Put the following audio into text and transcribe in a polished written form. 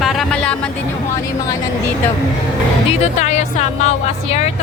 Para malaman din yung kung ano yung mga nandito. Dito tayo sa Mau Acierto.